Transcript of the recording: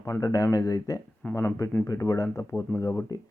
పంట డ్యామేజ్ అయితే మనం పెట్టిన పెట్టుబడి అంతా పోతుంది కాబట్టి.